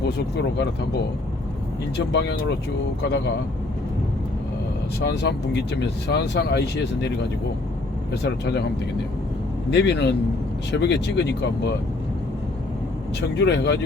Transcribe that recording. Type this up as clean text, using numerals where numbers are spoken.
고속도로 갈아타고 인천 방향으로 쭉 가다가 서안산 분기점에서 서안산 IC에서 내려가지고 회사로 찾아가면 되겠네요. 내비는 새벽에 찍으니까 뭐 청주로 해가지고.